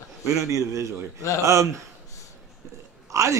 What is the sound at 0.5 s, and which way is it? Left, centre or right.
Speech, right.